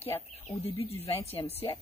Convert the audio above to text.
Au début du 20e siècle.